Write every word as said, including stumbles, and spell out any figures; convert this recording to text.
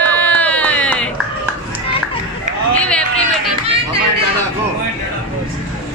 Give everybody. Mama and Dada, go.